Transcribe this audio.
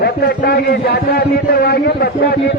ಒಗ್ಗಟ್ಟಾಗಿ, ಜಾತ್ಯತೀತವಾಗಿ, ಪಕ್ಷಾತೀತ.